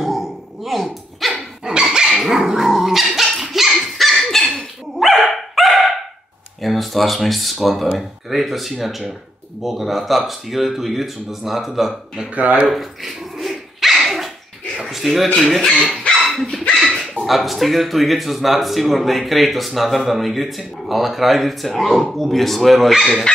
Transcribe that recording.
Jednu stvar smo isto skontali. Kratos inače bog rata, ako ste igrali tu igricu da znate da na kraju... Ako ste igrali tu igricu, znate sigurno da je i Kratos nadrndan u igrici, ali na kraju igrice on ubije svoje roditelje.